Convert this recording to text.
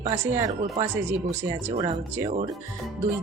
পাশে আর ওর পাশে যে বসে আছে ওরা হচ্ছে ওর দুই।